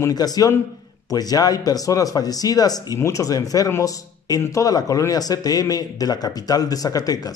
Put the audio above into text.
Comunicación, pues ya hay personas fallecidas y muchos enfermos en toda la colonia CTM de la capital de Zacatecas.